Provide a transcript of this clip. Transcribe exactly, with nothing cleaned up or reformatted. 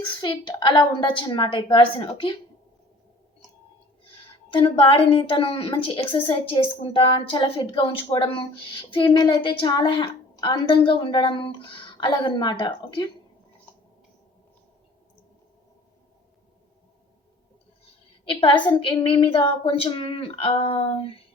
Feet అలా ఉండొచ్చు అనమాట ఈ పర్సన్. ఓకే, తను బాడీని తను మంచి ఎక్సర్సైజ్ చేసుకుంటా చాలా ఫిట్గా ఉంచుకోవడము, ఫీమేల్ అయితే చాలా అందంగా ఉండడము అలాగనమాట. ఓకే, ఈ పర్సన్కి మీ మీద కొంచెం.